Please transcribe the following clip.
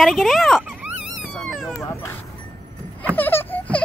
Gotta get out. It's time to go bye-bye.